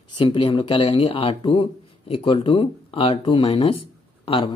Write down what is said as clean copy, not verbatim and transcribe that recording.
Simply हम लोग क्या लगाएंगे, R2 equal to R2 minus R1।